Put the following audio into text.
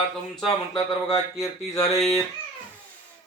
तुमचा म्हटलं तर बघा कीर्ती झाले.